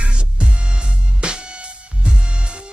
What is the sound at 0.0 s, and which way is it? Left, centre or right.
Music, right.